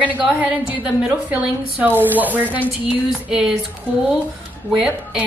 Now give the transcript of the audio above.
We're gonna go ahead and do the middle filling. So what we're going to use is Cool Whip.